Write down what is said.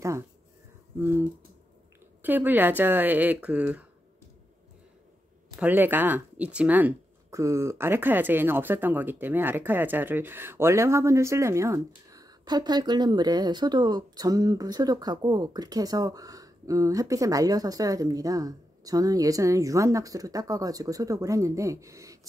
테이블 야자의 그 벌레가 있지만 그 아레카 야자에는 없었던 거기 때문에 아레카 야자를 원래 화분을 쓰려면 팔팔 끓는 물에 소독, 전부 소독하고 그렇게 해서 햇빛에 말려서 써야 됩니다. 저는 예전에는 유한락스로 닦아가지고 소독을 했는데.